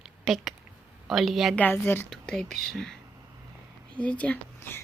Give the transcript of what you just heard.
Pyk. Oliwia Gazer tutaj pisze. Widzicie?